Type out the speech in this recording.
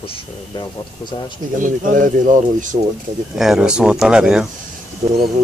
Beavatkozást. Igen, mondjuk a levél arról is szólt egyébként. Erről szólt a levél. Dologról.